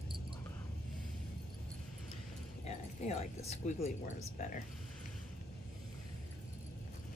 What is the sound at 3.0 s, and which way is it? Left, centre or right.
Speech, centre.